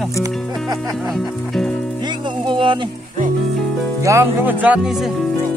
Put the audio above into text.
Thikna uba wani. Yamkhraba jatni se.